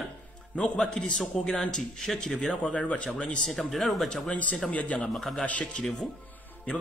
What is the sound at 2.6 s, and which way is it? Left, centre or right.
Speech, left.